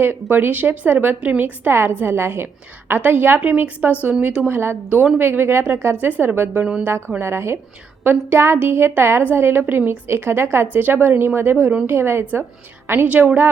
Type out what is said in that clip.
बडीशेप सरबत प्रीमिक्स तयार झालं आहे. आता या प्रीमिक्सपासून मी तुम्हाला दोन वेगवेगळ्या प्रकारचे सरबत बनवून दाखवणार आहे. पण त्याआधी हे तयार झालेलं प्रीमिक्स एखाद्या काचेच्या बरणीमध्ये भरून ठेवायचं आणि जेवढा